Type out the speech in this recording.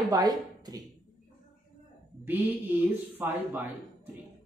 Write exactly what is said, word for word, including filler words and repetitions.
By three. B is five by three.